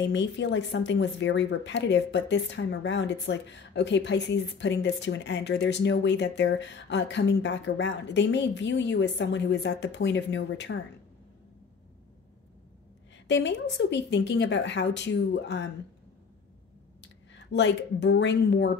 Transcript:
They may feel like something was very repetitive, but this time around, it's like, okay, Pisces is putting this to an end, or there's no way that they're coming back around. They may view you as someone who is at the point of no return. They may also be thinking about how to like bring more